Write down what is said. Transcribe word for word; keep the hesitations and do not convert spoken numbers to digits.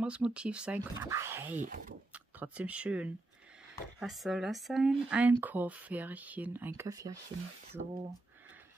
Motiv sein können. Aber hey, trotzdem schön. Was soll das sein? Ein Köfferchen, ein Köfferchen. So.